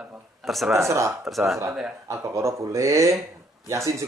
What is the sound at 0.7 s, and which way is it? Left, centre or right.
Speech, right.